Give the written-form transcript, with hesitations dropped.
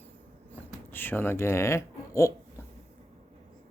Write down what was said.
시원하게. 어?